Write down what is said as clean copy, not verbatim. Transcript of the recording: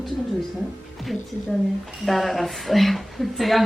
찍은 적 있어요? 며칠 전에 날아갔어요. 제가.